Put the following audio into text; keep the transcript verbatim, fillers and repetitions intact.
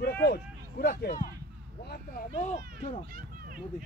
Kurak, chodź! Kurak jest! Ładna, no! Młody.